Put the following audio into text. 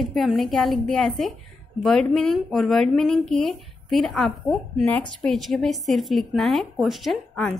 पे हमने क्या लिख दिया ऐसे वर्ड मीनिंग और वर्ड मीनिंग किए। फिर आपको नेक्स्ट पेज के पे सिर्फ लिखना है क्वेश्चन आंसर।